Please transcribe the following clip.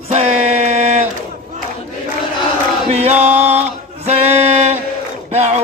Zéro بيا zéro. باعوا.